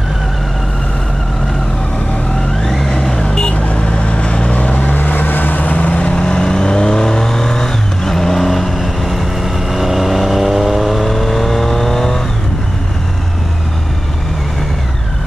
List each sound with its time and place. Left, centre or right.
2.6 s vehicle: centre
3.5 s vehicle: left
3.8 s vehicle: left
4.9 s vehicle: left
6.1 s vehicle: left